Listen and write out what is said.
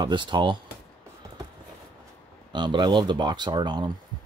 This tall. But I love the box art on them.